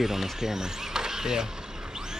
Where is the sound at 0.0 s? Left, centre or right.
Centre.